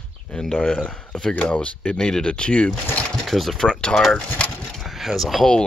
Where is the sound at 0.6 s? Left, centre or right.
Left.